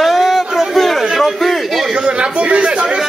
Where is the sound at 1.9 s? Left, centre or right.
Right.